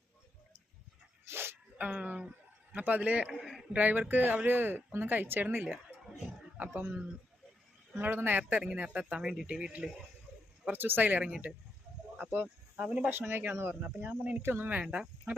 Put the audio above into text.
അപ്പോൾ അതിൽ ഡ്രൈവർക്ക് അവർ ഒന്നും കഴിച്ചിരുന്നില്ല. അപ്പം നമ്മളവിടെ നേരത്തെ ഇറങ്ങി, നേരത്തെ എത്താൻ വേണ്ടിയിട്ട് വീട്ടിൽ കുറച്ച് ദിവസമായില്ലേ ഇറങ്ങിയിട്ട്. അപ്പോൾ അവന് ഭക്ഷണം കഴിക്കണമെന്ന് പറഞ്ഞു. അപ്പോൾ ഞാൻ പറഞ്ഞു എനിക്കൊന്നും വേണ്ട.